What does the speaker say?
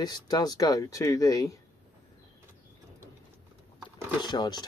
This does go to the discharge.